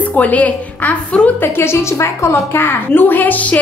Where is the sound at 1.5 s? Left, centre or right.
Left.